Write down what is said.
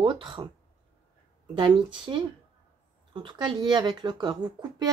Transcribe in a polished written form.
Autre, d'amitié, en tout cas lié avec le cœur. Vous coupez